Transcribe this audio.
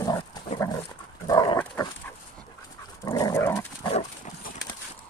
(no speech)